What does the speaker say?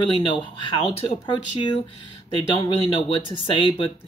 Really know how to approach you. They don't really know what to say, but